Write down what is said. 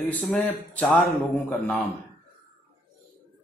इसमें 4 लोगों का नाम है।